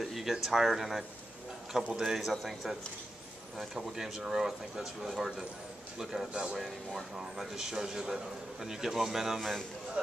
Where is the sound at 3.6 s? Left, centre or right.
Centre.